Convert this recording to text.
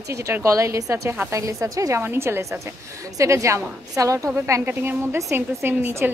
যেটার গলায় লেস আছে, হাতায় লেস আছে, জামা নিচে লেস আছে। সো এটা জামা, সালোয়ারটা হবে প্যান কাটিং এর মধ্যে, same to same নিচে।